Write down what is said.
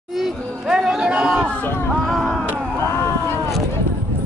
Et l'au-delà.